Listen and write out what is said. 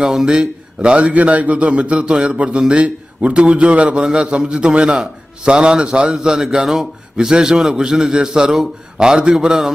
ఉంది. రాజకీయ నాయకులతో మిత్రత్వం ఏర్పడుతుంది. వృత్తి ఉద్యోగాల పరంగా సముచితమైన స్థానాన్ని సాధించడానికి గాను విశేషమైన కృషిని చేస్తారు. ఆర్థికపరమైన.